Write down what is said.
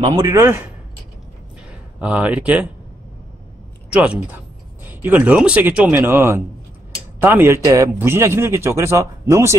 마무리를 이렇게 쪼아줍니다. 이걸 너무 세게 쪼으면은 다음에 열 때 무진장 힘들겠죠. 그래서 너무